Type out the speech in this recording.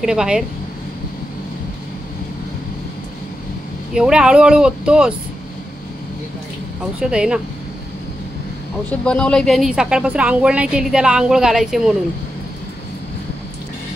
इकडे बाहेर एवढ्या हळूहळू होतोस. औषध आहे ना, औषध बनवलंय त्यांनी. सकाळपासून आंघोळ नाही केली, त्याला आंघोळ घालायचे म्हणून.